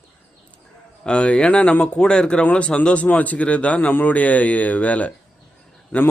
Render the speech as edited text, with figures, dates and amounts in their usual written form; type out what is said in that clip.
ஏன்னா நம்ம கூட இருக்கிறவங்கள சந்தோஷமாக வச்சுக்கிறது தான் நம்மளுடைய வேலை. நம்ம.